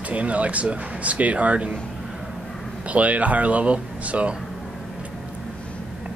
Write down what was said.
Team that likes to skate hard and play at a higher level. So.